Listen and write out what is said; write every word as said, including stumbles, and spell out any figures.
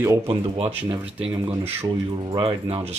Open the watch and everything. I'm gonna show you right now. Just